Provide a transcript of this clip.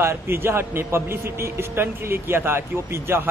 Pizza हट ने publicity stunt के लिए किया था कि वो पिज्जा।